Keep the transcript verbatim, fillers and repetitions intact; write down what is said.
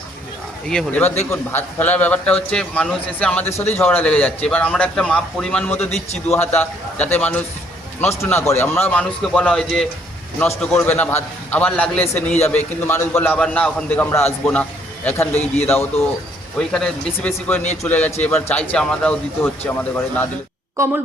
ইয়ে হলো? এবার দেখুন, ভাত ফেলার ব্যাপারটা হচ্ছে মানুষ এসে আমাদের সাথেই ঝগড়া লেগে যাচ্ছে। এবার আমরা একটা মাপ পরিমাণ মতো দিচ্ছি দু হাতা, যাতে মানুষ নষ্ট না করে। আমরা মানুষকে বলা হয় যে নষ্ট করবে না ভাত, আবার লাগলে এসে নিয়ে যাবে। কিন্তু মানুষ বলে আবার না, ওখান থেকে আমরা আসবো না, এখান থেকে দিয়ে দাও। তো ওইখানে বেশি বেশি করে নিয়ে চলে গেছে। এবার চাইছে আমরাও দিতে হচ্ছে, আমাদের ঘরে না দিলে। কমল।